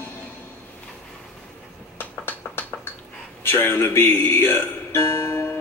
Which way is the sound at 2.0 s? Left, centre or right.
Left.